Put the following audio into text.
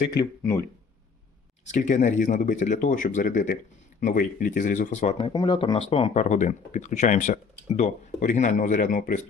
Циклів 0. Скільки енергії знадобиться для того, щоб зарядити новий літій залізофосфатний акумулятор на 100 Ах? Підключаємося до оригінального зарядного пристрою.